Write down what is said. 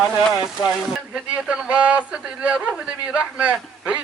Hediyeten vasıta ile ruh nebi rahme.